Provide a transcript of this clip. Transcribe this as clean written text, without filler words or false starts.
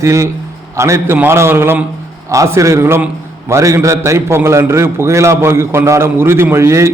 அனைத்து மாணவர்களும் ஆசிரியர்களும் வருகின்ற தைப்பொங்கல் அன்று புகையிலா போகி கொண்டாடும் உறுதிமொழியை.